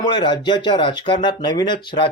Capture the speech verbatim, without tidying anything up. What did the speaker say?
त्यामुळे राज्याच्या राजकारणात नवीनच राज.